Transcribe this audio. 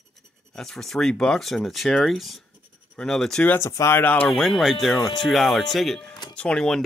That's for $3, and the cherries for another $2. That's a $5 win right there on a $2 ticket. $21.